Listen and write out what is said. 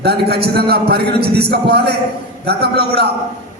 దాన్ని ఖచ్చితంగా పరిగి నుంచి తీసుకుపోవాలి. గతంలో కూడా